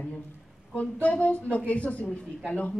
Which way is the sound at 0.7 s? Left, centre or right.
Left.